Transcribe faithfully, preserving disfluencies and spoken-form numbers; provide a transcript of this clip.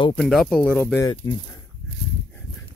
Opened up a little bit and